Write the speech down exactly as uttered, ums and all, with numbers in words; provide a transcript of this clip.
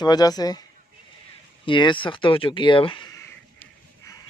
वजह से ये सख्त हो चुकी है अब।